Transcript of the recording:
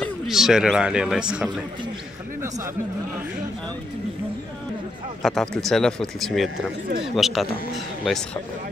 الشاري راه عليه، الله يسخر ليه. قطعة ب 3300 درهم باش قطع، الله يسخر.